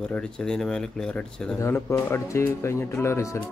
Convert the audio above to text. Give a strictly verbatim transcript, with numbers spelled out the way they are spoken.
അടിച്ചതിന് മേലെ ക്ലിയർ അടിച്ചത്. ഇതാണിപ്പോൾ അടിച്ച് കഴിഞ്ഞിട്ടുള്ള റിസൾട്ട്.